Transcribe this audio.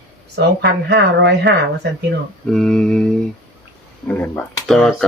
2505 ว่าซั่นพี่น้อง เงินเหรียญบาท แต่ว่า